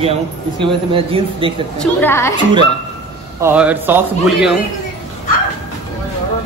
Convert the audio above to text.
गया हूँ, इसकी वजह से मेरा जीन्स देख सकते हैं चूरा है, चूरा है। और सॉक्स भूल गया हूँ।